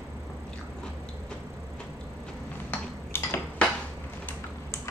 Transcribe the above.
(no speech)